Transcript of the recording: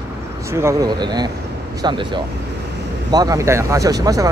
修学旅行でね、来たんですよ。バカみたいな話をしましたから。